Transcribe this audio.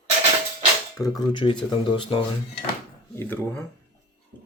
Прикручується там до основи. І друга.